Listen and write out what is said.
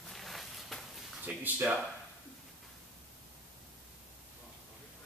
Take your step.